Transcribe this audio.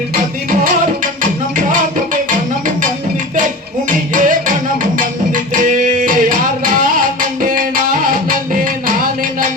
பதிமாருடன் குணம் காக்கவே வனமும் வந்துட்டே முனியே வனமும் வந்துட்டே. யார்தான் நன்னே நான் நன்னே நானே.